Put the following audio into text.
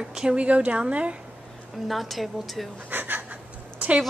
Can we go down there? I'm not able to. Table.